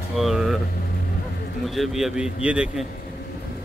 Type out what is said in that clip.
और मुझे भी अभी ये देखें।